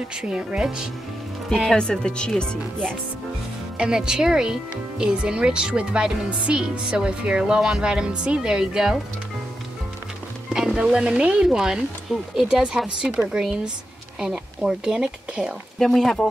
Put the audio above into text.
Nutrient rich. Because of the chia seeds. Yes. And the cherry is enriched with vitamin C. So if you're low on vitamin C, there you go. And the lemonade one, it does have super greens and organic kale. Then we have